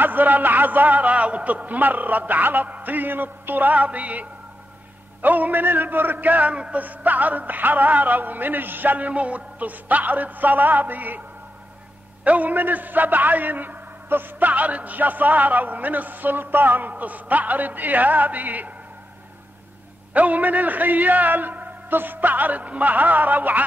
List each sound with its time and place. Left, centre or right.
0.0 s a man's voice: right
12.3 s a man's voice: right
20.2 s a man's voice: right